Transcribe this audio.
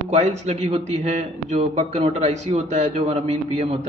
Coils लगी होती है, जो buck converter IC होता है, जो हमारा मेन पीएम होता है।